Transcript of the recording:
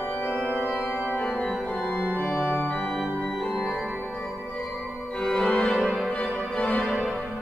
(no speech)